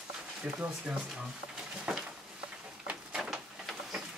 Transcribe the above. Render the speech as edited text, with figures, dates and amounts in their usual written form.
14, 15, 1.